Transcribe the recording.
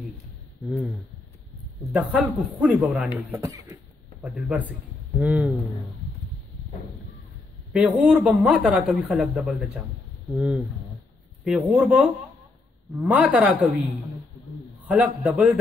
د خلکو خونې به ورانېږي په دلبر څه کېږي. پیغور به ماته راکوي خلک د بل د چا، پیغور به ماته راکوي خلک د بل.